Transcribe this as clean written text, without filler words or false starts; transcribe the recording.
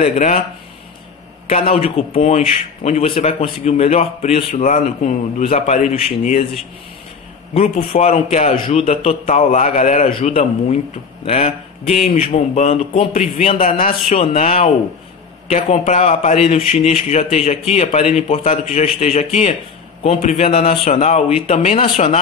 Telegram, canal de cupons, onde você vai conseguir o melhor preço lá dos aparelhos chineses. Grupo Fórum, que é ajuda total lá, a galera ajuda muito, né? Games bombando, compra e venda nacional. Quer comprar aparelho chinês que já esteja aqui, aparelho importado que já esteja aqui? Compra e venda nacional e também nacional.